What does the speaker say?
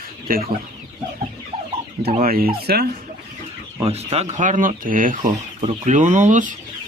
Тихо. Два яйця. Ось так гарно, тихо. Проклюнулось.